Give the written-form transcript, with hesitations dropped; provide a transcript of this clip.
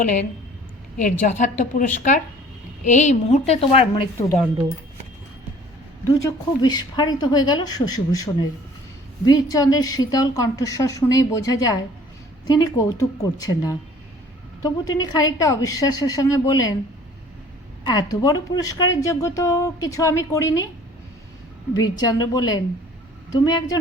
বলেন, এর যথার্থ পুরস্কার এই মুহূর্তে তোমার মৃত্যুদণ্ড। দুচক্ষু বিস্ফারিত হয়ে গেল শশিভূষণের। বীরচন্দ্রের শীতল কণ্ঠস্বর শুনেই বোঝা যায় তিনি কৌতুক করছেন না। তবু তিনি খানিকটা অবিশ্বাসের সঙ্গে বলেন, এত বড় পুরস্কারের যোগ্য তো কিছু আমি করিনি। বীরচন্দ্র বললেন, তুমি একজন